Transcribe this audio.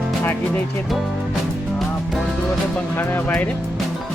થાકી જાય છે તો. હા, ફોન જુઓ છે પંખાના વાયરે.